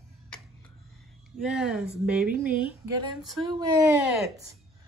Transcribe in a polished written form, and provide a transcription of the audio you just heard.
Yes, baby me, get into it.